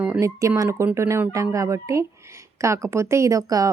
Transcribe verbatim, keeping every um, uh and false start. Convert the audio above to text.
నిత్యం అనుకుంటూనే ఉంటాం కాబట్టి. కాకపోతే ఇదొక.